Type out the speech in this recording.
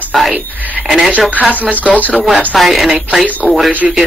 And as your customers go to the website and they place orders, you get